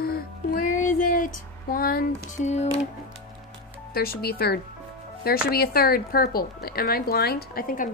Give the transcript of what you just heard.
Where is it? 1, 2. There should be a third. There should be a third purple. Am I blind? I think I'm